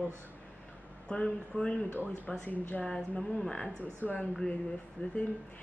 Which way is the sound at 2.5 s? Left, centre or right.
Left.